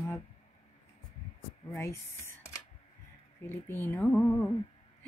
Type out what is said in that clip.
Have rice. Filipino.